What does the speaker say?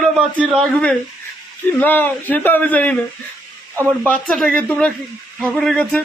বাঁচিয়ে রাখবে কি না সেটা আমি জানি না। আমার বাচ্চাটাকে তোমরা ঠাকুরের কাছে।